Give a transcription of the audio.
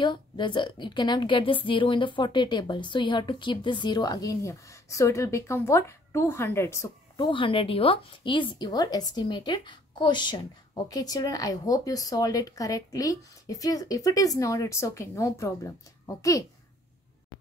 Here you cannot get this 0 in the 40 table, so you have to keep this 0 again here. So it will become what? 200. So 200 here is your estimated quotient. Okay children, I hope you solved it correctly. If it is not, it's okay, no problem. Okay.